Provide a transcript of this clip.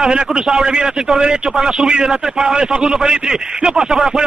De la Cruz abre bien al sector derecho para la subida de la tres paradas de Facundo Pellistri. Lo pasa por afuera.